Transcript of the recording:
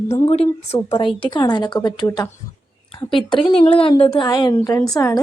ഒന്നും കൂടി സൂപ്പറായിട്ട് കാണാനൊക്കെ പറ്റും കേട്ടോ. അപ്പോൾ ഇത്രയും നിങ്ങൾ കണ്ടത് ആ എൻട്രൻസ് ആണ്.